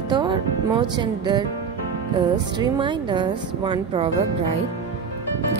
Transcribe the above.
Third merchant did is remind us one proverb, right?